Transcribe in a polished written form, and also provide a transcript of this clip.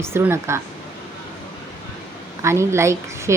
विसरू नका आणि लाईक, शेअर.